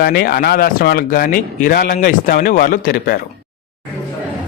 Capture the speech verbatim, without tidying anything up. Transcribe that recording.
కానీ అనాథాశ్రమాలకు కానీ విరాళంగా ఇస్తామని వాళ్ళు తెలిపారు.